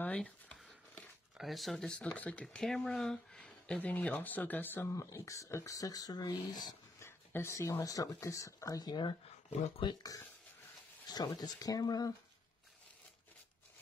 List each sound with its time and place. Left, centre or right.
0.0 s a sound: centre
1.4 s speech: centre
2.1 s speech: centre
2.4 s speech: centre; by 4.8 s left
4.9 s speech: left
7.0 s speech: left
9.8 s speech: left
11.1 s speech: left